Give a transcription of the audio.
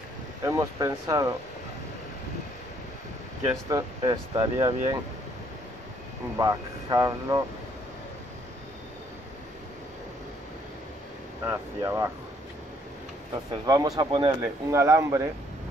Hemos pensado que esto estaría bien bajarlo hacia abajo. Entonces vamos a ponerle un alambre.